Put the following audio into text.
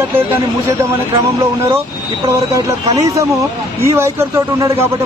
దాన్ని మూసేద్దామనే క్రమంలో ఉన్నారో ఇప్పటి వరకు ఇట్లా కనీసము ఈ వైఖరితో ఉన్నాడు కాబట్టి.